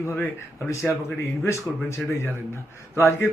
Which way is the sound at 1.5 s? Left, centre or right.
Left.